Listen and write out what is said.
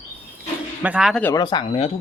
แม่ค้าถ้าเกิดว่าเราสั่งเนื้อทุก